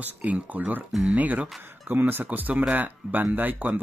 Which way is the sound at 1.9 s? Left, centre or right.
Right.